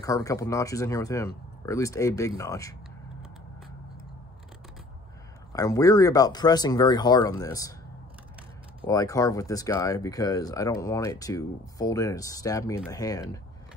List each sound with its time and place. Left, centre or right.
0.0 s speech: centre
5.5 s speech: centre
8.8 s speech: centre